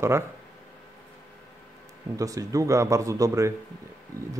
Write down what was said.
Torach. Dosyć długa, bardzo dobry.